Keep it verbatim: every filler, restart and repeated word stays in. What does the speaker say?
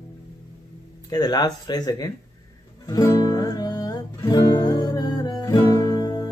Okay, the last phrase again.